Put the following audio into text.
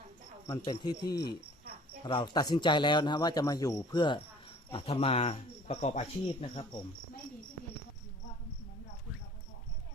มันเป็นที่ที่ เราตัดสินใจแล้วนะว่าจะมาอยู่เพื่อ ทำมาประกอบอาชีพนะครับผม ไม่มีที่ดินถือว่าเหมือนเราเป็นรปภ.